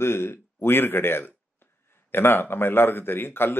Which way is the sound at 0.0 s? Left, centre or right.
Left.